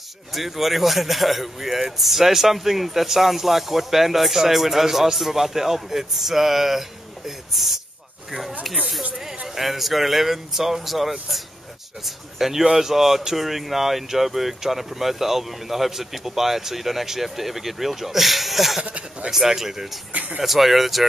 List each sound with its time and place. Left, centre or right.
0.3 s a man's voice: centre
9.6 s a man's voice: centre
20.1 s speech: right
20.4 s speech: centre